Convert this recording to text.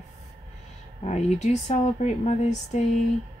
You do celebrate Mother's Day.